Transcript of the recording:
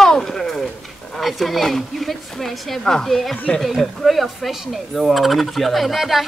Actually, you make fresh every day. Every day you grow your freshness. No, I need to.